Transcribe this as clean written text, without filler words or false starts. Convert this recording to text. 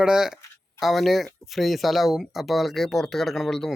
ഇവിടെ അവന് ഫ്രീ സ്ഥലമാവും. അപ്പോൾ അവൾക്ക് പുറത്ത് കിടക്കണ പോലെ തോന്നും.